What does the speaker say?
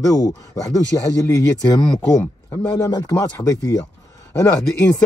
حضيو شي حاجة اللي هي تهمكم. اما أنا ما عندك ما تحضي فيا، أنا واحد الإنسان.